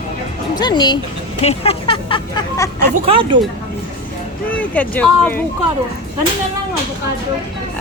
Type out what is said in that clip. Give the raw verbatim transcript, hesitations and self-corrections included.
Saan ni? Avocado. Ay, ka-joker. Avocado. Kanina lang avocado.